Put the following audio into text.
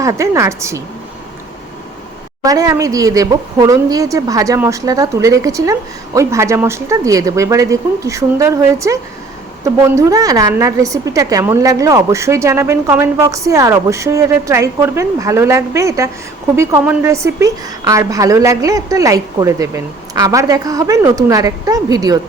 হাতে নাড়ছি। এবারে আমি দিয়ে দেব ফোড়ন দিয়ে যে ভাজা মশলাটা তুলে রেখেছিলাম, ওই ভাজা মশলাটা দিয়ে দেবো। এবারে দেখুন কি সুন্দর হয়েছে। তো বন্ধুরা, রান্নার রেসিপিটা কেমন লাগলো অবশ্যই জানাবেন কমেন্ট বক্সে, আর অবশ্যই এটা ট্রাই করবেন, ভালো লাগবে। এটা খুবই কমন রেসিপি, আর ভালো লাগলে একটা লাইক করে দেবেন। আবার দেখা হবে নতুন আর একটা ভিডিও।